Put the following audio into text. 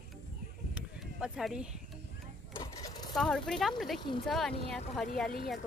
पछाडि सहर पनि राम्रो देखिन्छ अनि यहाँको हरियाली, यहाँको।